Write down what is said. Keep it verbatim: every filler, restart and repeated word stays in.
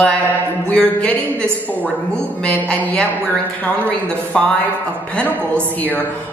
But we're getting this forward movement, and yet we're encountering the Five of Pentacles here.